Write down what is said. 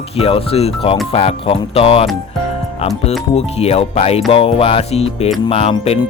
เขียวซื้อของฝากของต้อน อำเภอภูเขียวไปบ่ว่าสิเป็นหม่ำเป็น